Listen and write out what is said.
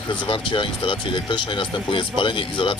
Zwarcia instalacji elektrycznej następuje spalenie izolacji.